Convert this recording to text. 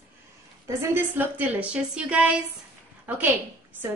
Doesn't this look delicious, you guys? Okay, so